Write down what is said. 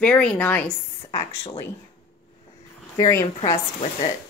Very nice, actually. Very impressed with it.